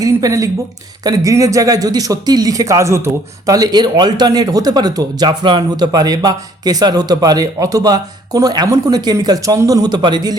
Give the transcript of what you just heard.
Green পেনে লিখবো? কারণ গ্রিনের জায়গায় যদি সত্যিই লিখে কাজ হতো তাহলে এর অল্টারনেট হতে পারে তো জাফরান হতে পারে বা কেসার হতে পারে, অথবা কোনো এমন কোনো কেমিক্যাল, চন্দন হতে পারে, দিয়ে।